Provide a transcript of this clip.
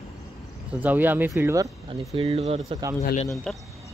So जाऊया आम्ही फील्डवर आणि फील्डवरचं काम झाल्यानंतर.